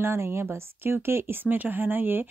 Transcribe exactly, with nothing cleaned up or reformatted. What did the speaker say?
नहीं है बस, क्योंकि इसमें जो है ना ये।